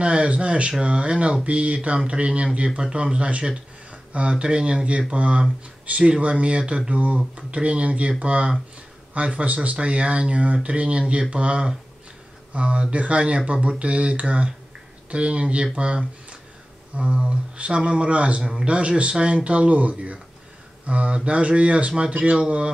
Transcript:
Знаешь, НЛП там тренинги, потом, значит, тренинги по сильва-методу, тренинги по альфа-состоянию, тренинги по дыханию по Бутейко, тренинги по самым разным, даже саентологию. Даже я смотрел.